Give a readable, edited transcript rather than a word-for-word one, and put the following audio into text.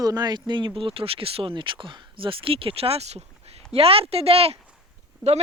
Навіть нині було трошки сонечко. За скільки часу? Яр, ти де? До